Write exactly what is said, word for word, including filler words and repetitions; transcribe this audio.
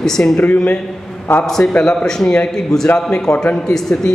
इस इंटरव्यू में आपसे पहला प्रश्न यह है कि गुजरात में कॉटन की स्थिति।